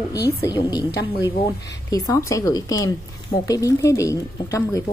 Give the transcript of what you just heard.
Ý sử dụng điện 110V thì shop sẽ gửi kèm một cái biến thế điện 110V.